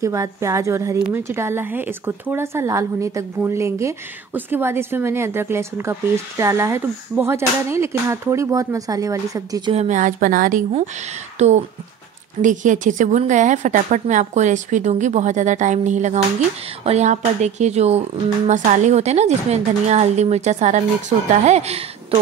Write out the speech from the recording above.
के बाद प्याज और हरी मिर्च डाला है, इसको थोड़ा सा लाल होने तक भून लेंगे। उसके बाद इसमें मैंने अदरक लहसुन का पेस्ट डाला है, तो बहुत ज़्यादा नहीं, लेकिन हाँ थोड़ी बहुत मसाले वाली सब्जी जो है मैं आज बना रही हूँ। तो देखिए अच्छे से भुन गया है। फटाफट मैं आपको रेसिपी दूंगी, बहुत ज़्यादा टाइम नहीं लगाऊंगी। और यहाँ पर देखिए जो मसाले होते हैं ना, जिसमें धनिया हल्दी मिर्चा सारा मिक्स होता है, तो।